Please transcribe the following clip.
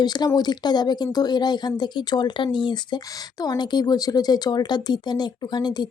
ভেবেছিলাম ওই দিকটা যাবে, কিন্তু এরা এখান থেকেই জলটা নিয়ে এসছে। তো অনেকেই বলছিলো যে জলটা দিতে না, একটুখানি দিতে।